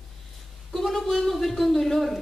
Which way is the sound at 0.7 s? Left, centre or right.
Centre.